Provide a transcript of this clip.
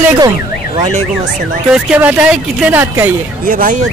वालेकुम। वालेकुम अस्सलाम। तो इसके बताए कितने दांत का ये? ये भाई ये।